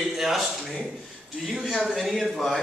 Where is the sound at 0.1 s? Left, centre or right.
Centre.